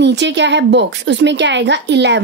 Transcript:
नीचे क्या है बॉक्स, उसमें क्या आएगा 11।